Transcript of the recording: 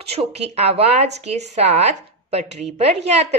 छुक की आवाज के साथ पटरी पर यात्रा।